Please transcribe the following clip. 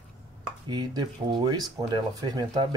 E depois, quando ela fermentar bem,